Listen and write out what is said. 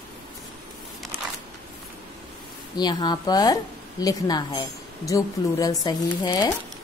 यहाँ पर लिखना है। जो प्लूरल सही है।